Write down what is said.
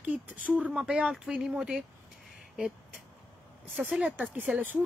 Surma pealt või niimoodi, et sa seletadki selle.